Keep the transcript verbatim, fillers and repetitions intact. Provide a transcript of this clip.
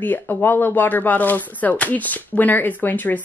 The Owala water bottles. So each winner is going to receive